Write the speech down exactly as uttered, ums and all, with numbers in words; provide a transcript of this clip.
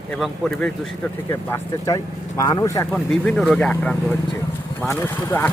এবং পরিবেশ দূষিত থেকে বাঁচতে চাই। মানুষ এখন বিভিন্ন রোগে আক্রান্ত হচ্ছে। মানুষ শুধু।